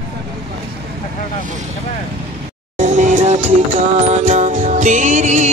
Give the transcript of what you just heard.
मेरा ठिकाना तेरी।